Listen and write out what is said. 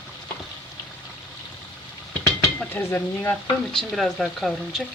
Domateslerimi yeni attığım için biraz daha kavrulacak.